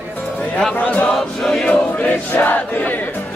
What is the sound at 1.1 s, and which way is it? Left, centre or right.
Music, centre.